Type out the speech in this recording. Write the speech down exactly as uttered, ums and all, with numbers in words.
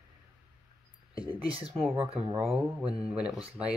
This is more rock and roll when, when it was later.